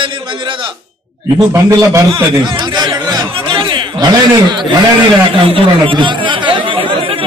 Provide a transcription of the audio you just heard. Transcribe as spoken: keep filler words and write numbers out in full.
ಇದು ಬಂದಿಲ್ಲ, ಬರುತ್ತೆ ನೀರು. ಮಳೆ ನೀರು, ಮಳೆ ನೀರು ಯಾಕೆ ಅನ್ಕೊಳ್ಳೋಣ ಬಿಡಿ.